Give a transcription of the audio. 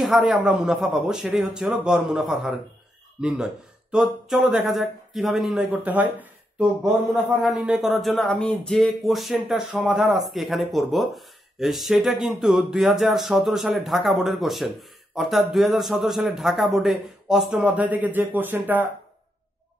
হারে আমরা মুনাফা পাবো সেটাই হচ্ছে হলো গড় মুনাফার হার নির্ণয়। তো চলো দেখা যাক কিভাবে নির্ণয় করতে হয়। তো গড় মুনাফার হার নির্ণয় করার জন্য আমি যে কোশ্চেনটার সমাধান আজকে এখানে করব সেটা কিন্তু 2017 সালে ঢাকা বোর্ডের কোশ্চেন, অর্থাৎ 2017 সালে ঢাকা বোর্ডে অষ্টম অধ্যায় থেকে যে কোশ্চেনটা